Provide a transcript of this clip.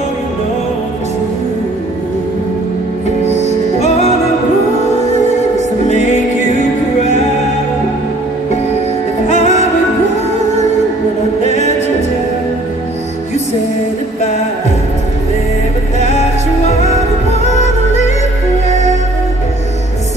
You know the truth. All I want is to make you proud. If I were wrong, would I let you down? You said if I live without you, I would wanna live forever.